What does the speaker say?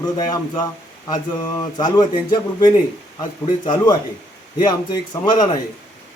संप्रदाय आमचा आज चालू आहे, त्यांच्या कृपेने आज पुढे चालू आहे, हे आमचं एक समाधान आहे.